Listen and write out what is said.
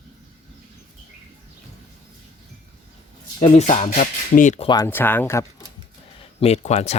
เล่มที่3ครับมีดควานช้างครับ มีดควานช้าง